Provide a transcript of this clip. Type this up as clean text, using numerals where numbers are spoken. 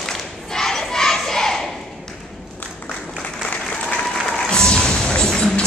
Satisfaction!